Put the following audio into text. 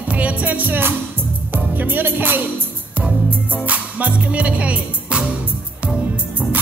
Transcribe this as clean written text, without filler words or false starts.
Pay attention. Communicate. Must communicate.